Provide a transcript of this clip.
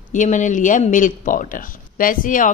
ये मैंने लिया है मिल्क पाउडर। वैसे ये।